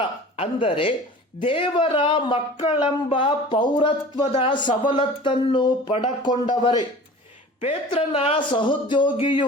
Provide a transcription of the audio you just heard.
ಅಂದರೆ ದೇವರ ಮಕ್ಕಳೆಂಬ ಪೌರತ್ವದ ಸವಲತ್ತನ್ನು ಪಡಕೊಂಡವರೇ. ಪೇತ್ರನ ಸಹೋದ್ಯೋಗಿಯು.